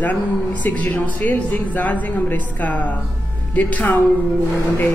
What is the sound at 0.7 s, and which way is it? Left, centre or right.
Speech, left.